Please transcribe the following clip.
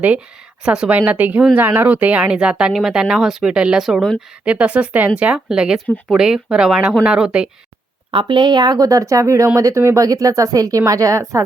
सासूबाईंना ते घेऊन जाणार होते आणि जाताना मग त्यांना हॉस्पिटलला सोडून ते तसंच त्यांच्या लगेच पुढे रवाना होणार होते. आपले या अगोदरच्या व्हिडिओमध्ये तुम्ही बघितलंच असेल की माझ्या.